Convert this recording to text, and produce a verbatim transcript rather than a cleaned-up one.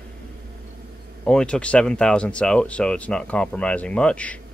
Only took seven thousandths out, so it's not compromising much.